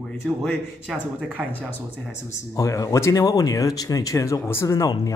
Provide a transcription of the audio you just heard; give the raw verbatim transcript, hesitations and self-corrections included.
就我会下次我再看一下，说这台是不是。 OK，我今天会问你，跟你确认说，我是不是那种鸟。